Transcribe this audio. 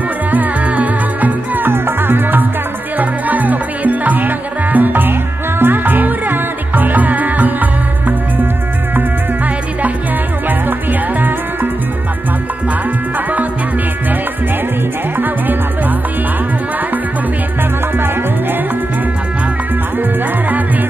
Kurang Amos Kantil Humas Kopi Hitam Tangerang ngalah kurang di korangan. Edi Dahya Humas Kopi Hitam Abo Titi tulis diri Audin Besi Humas Kopi Hitam anu bager. Tunggara.